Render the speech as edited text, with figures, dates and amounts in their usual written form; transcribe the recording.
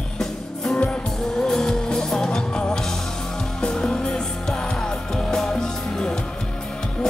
Forever. This bad boy.